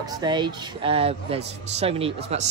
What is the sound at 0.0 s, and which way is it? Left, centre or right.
Speech, centre.